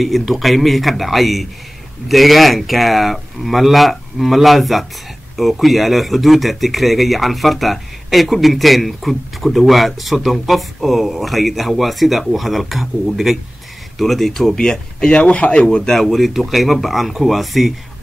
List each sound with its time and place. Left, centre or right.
0.0 s speech: centre
16.0 s speech: centre